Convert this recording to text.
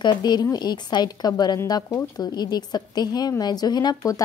कर दे रही हूँ एक साइड का बरंदा को। तो ये देख सकते हैं मैं जो है ना पोता।